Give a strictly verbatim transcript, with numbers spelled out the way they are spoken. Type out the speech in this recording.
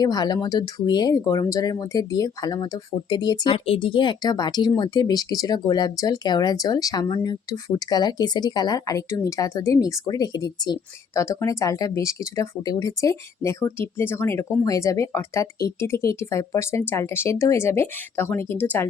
ভালো মতো ধুয়ে গরম জলের মধ্যে দিয়ে ভালো মতো ফুটতে দিয়েছি। আর এদিকে একটা বাটির মধ্যে বেশ কিছুটা গোলাপ জল, কেওড়া জল, সামান্য একটু ফুড কালার, কেসারি কালার আর একটু মিঠা আতর দিয়ে মিক্স করে রেখে দিচ্ছি। ততক্ষণে চালটা বেশ কিছুটা ফুটে উঠেছে। দেখো টিপলে যখন এরকম হয়ে যাবে, অর্থাৎ এইট্টি থেকে eighty five percent চালটা সেদ্ধ হয়ে যাবে, তখনই কিন্তু চাল।